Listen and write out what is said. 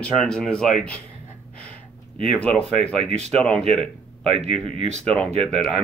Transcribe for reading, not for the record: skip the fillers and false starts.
Turns and is like, ye of little faith, like, you still don't get it. Like, you still don't get that.